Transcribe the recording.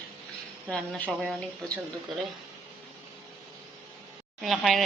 রান্না সবাই অনেক পছন্দ করে।